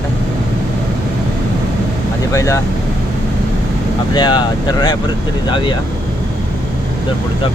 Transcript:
आधी पहिला आपल्या तरळ्यापर्यंत तरी जाऊया, तर पुढचा.